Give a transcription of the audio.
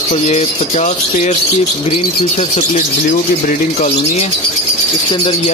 तो ये 50 पेयर्स की green Fisher split blue की ब्रीडिंग कॉलोनी है। इसके अंदर।